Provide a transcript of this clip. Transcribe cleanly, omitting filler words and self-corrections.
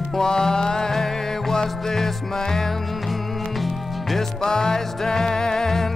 Why was this man despised and